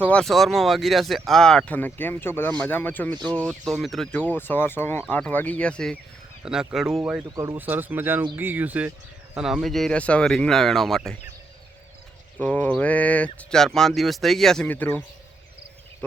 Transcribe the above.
સવાર સવારમાં વાગી રહ્યા છે 8 અને કેમ છો બધા, મજામાં છો મિત્રો? તો મિત્રો જુઓ, સવાર સવારમાં 8 વાગી ગયા છે અને આ કડવું ભાઈ તો કડવું સરસ મજાનું ઉગી ગયું છે અને અમે જઈ રહ્યા છે હવે રીંગણા વેણવા માટે. તો હવે 4-5 દિવસ થઈ ગયા છે મિત્રો. તો.